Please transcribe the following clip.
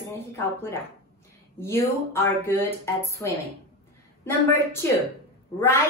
Significar o plural. You are good at swimming. Number two, write.